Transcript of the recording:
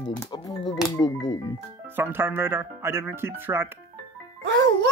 Sometime later, I didn't keep track. Oh,